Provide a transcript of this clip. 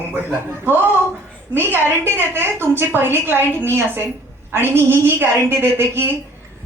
मुंबईला. हो, मी गॅरंटी देते, तुमची पहिली क्लायंट मी असेल आणि मी ही गॅरंटी देते की.